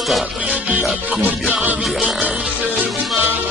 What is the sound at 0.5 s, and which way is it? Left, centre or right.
Music, right.